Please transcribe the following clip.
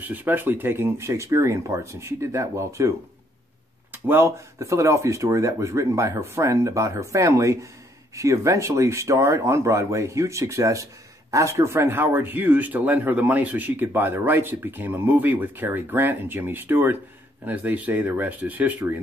Especially taking Shakespearean parts, and she did that well too. Well, the Philadelphia Story that was written by her friend about her family, she eventually starred on Broadway, huge success, asked her friend Howard Hughes to lend her the money so she could buy the rights. It became a movie with Cary Grant and Jimmy Stewart, and as they say, the rest is history.